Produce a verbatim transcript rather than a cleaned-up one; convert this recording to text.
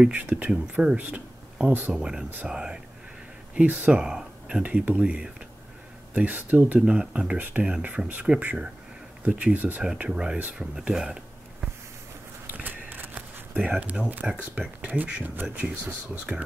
Reached the tomb first also went inside. He saw and he believed. They still did not understand from Scripture that Jesus had to rise from the dead. They had no expectation that Jesus was going to